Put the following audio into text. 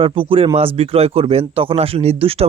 পুকুরের মাছ বিক্রয় করবেন তখন আসলে নির্দিষ্ট।